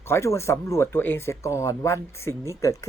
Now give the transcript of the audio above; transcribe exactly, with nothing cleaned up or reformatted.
ขอให้ทุกคนสำรวจตัวเองเสียก่อนว่าสิ่งนี้เกิดขึ้น